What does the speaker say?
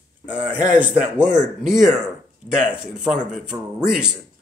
Has that word near death in front of it for a reason.